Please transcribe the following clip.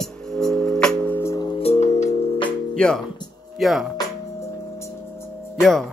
Yeah, yeah, yeah.